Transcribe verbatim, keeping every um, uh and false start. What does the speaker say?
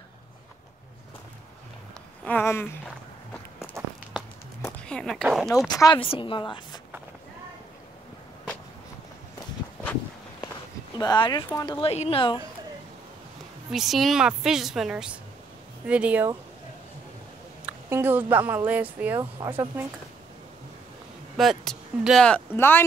Um, man, I got no privacy in my life. But I just wanted to let you know, if you've seen my fidget spinners video, I think it was about my last video or something. But the lime.